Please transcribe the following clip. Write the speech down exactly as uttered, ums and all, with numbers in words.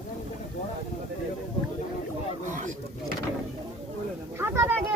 খাতা ব্যাগে।